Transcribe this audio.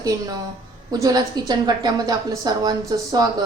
उज्ज्वलाच kitchen कट्ट्यामध्ये आपलं सर्वांचं स्वागत.